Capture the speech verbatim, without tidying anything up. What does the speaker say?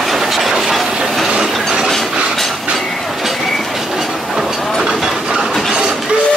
(no speech)